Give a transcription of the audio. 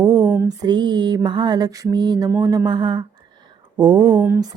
ओम श्री महालक्ष्मी नमो नमः. ओम.